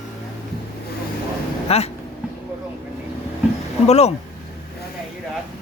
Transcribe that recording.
ฮะ มันบ่ลง ได้อยู่ดอก